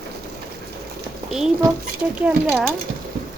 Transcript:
এই বক্সটাকে আমরা